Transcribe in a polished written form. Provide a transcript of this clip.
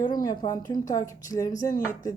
Yorum yapan tüm takipçilerimize niyetli.